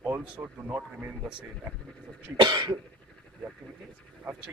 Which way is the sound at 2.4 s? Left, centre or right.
Right.